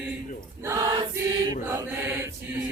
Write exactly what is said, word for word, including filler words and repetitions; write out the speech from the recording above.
На цій планеті.